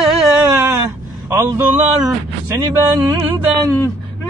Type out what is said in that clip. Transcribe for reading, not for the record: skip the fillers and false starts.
Aldılar seni benden.